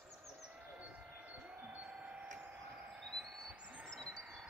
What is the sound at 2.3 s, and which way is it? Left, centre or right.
Train, centre.